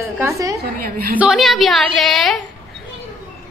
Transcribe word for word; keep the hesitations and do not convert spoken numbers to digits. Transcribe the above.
कहाँ से? सोनिया बिहार। सोनिया बिहार से।